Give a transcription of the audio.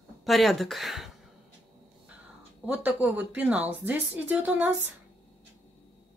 Порядок. Вот такой вот пенал здесь идет у нас.